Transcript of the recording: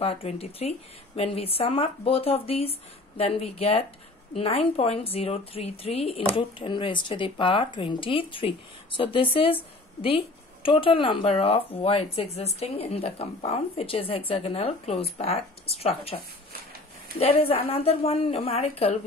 Power 23. When we sum up both of these, then we get 9.033 into 10 raised to the power 23. So this is the total number of voids existing in the compound, which is hexagonal close packed structure. There is another one numerical.